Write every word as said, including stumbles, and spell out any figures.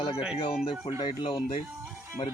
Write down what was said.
చాలా గట్టిగా ఉంది, ఫుల్ టైట్లో ఉంది. మరి.